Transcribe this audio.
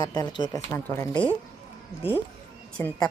పదార్థాలు చూపిస్తున్నాను చూడండి. ఇది చింత.